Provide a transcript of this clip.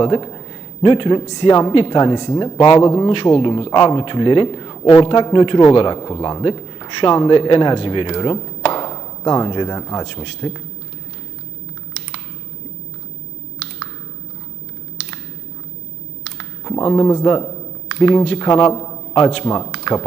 Bağladık. Nötrün siyahın bir tanesini bağlamış olduğumuz armatürlerin ortak nötrü olarak kullandık. Şu anda enerji veriyorum. Daha önceden açmıştık. Kumandamızda birinci kanal açma kapama.